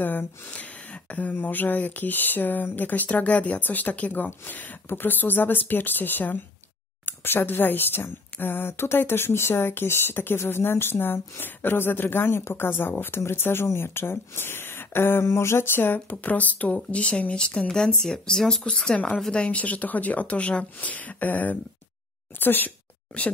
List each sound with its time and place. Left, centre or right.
0.0 s a woman's voice: left; by 18.9 s centre
18.9 s speech: centre